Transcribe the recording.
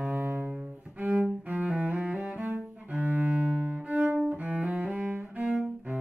(no speech)